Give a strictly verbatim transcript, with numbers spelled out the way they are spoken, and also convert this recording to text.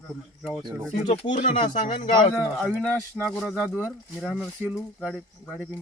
तुमचं पूर्ण नाव सांगा आणि गावाचं माझं नाव सांगा. अविनाश नागोरा जाधवर, मी राहणार सेलू, गाडे गाडे.